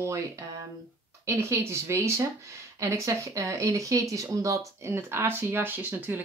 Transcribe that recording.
Mooi energetisch wezen. En ik zeg energetisch omdat in het aardse jasje is natuurlijk.